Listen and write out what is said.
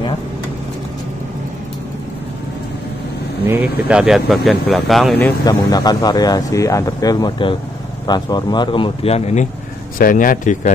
Ini kita lihat bagian belakang, ini sudah menggunakan variasi undertail model transformer. Kemudian ini sennya